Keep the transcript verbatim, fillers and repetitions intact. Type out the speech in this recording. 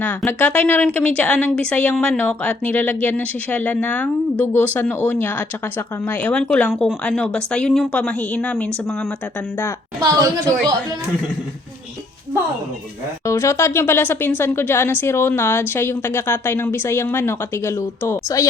Nagkatay na rin kami dyan ng Bisayang manok at nilalagyan na si Sheila ng dugo sa noo niya at saka sa kamay. Ewan ko lang kung ano, basta yun yung pamahiin namin sa mga matatanda. Bawal nga dugo. So, shoutout niya pala sa pinsan ko dyan na si Ronald. Siya yung taga-katay ng Bisayang manok at tigaluto. So, ayan.